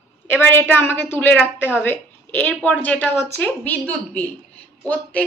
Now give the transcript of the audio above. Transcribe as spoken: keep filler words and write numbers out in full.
এবার এটা আমাকে তুলে রাখতে হবে। এরপর যেটা হচ্ছে বিদ্যুৎ বিল, প্রত্যেক।